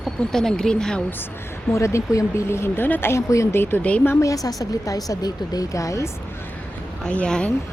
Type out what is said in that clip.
Papunta ng greenhouse. Mura din po yung bilihin doon. At ayan po yung day to day. Mamaya sasaglit tayo sa day to day, guys. Ayan.